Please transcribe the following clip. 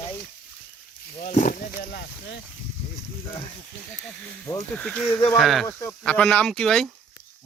বলতেছি কি যে ভাই, হ্যাঁ। অবশ্য আপনার নাম কি ভাই?